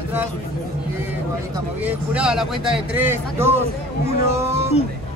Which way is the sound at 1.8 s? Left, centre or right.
Centre.